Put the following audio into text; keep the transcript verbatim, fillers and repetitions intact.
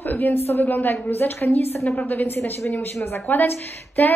Więc to wygląda jak bluzeczka, nic tak naprawdę więcej na siebie nie musimy zakładać. Te